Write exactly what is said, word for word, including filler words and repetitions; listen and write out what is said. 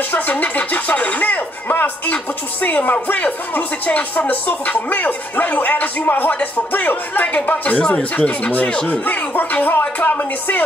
Stressing nigga just tryna live. Mom's eat, but you seeing my ribs. Use the change from the sofa for meals. Love you, Alice, you my heart, that's for real. Thinking about your son, just This nigga spitting some real shit. Liddy working hard, climbing this hill.